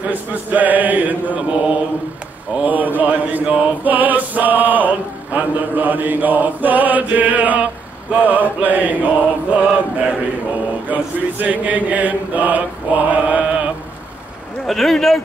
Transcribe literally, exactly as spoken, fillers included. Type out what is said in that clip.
Christmas Day in the morn, oh, the lighting of the sun and the running of the deer, the playing of the merry organ, sweet singing in the choir. And who knows?